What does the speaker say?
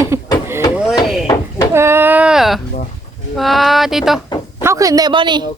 โอ้ย เออ ว้าติโตเฮาขึ้นได้บ่นี่